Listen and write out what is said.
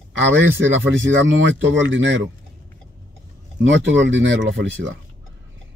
A veces la felicidad no es todo el dinero. No es todo el dinero la felicidad.